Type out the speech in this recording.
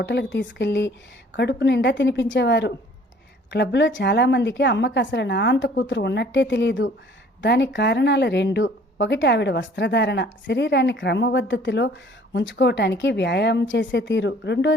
హోటల్కి తీసుకెళ్ళి కడుపు నిండా తినిపించేవారు. క్లబ్లో చాలామందికి అమ్మకు అసలు నా అంత కూతురు ఉన్నట్టే తెలియదు. దానికి కారణాలు రెండు. ఒకటి ఆవిడ వస్త్రధారణ, శరీరాన్ని క్రమపద్ధతిలో ఉంచుకోవటానికి వ్యాయామం చేసే తీరు. రెండోది.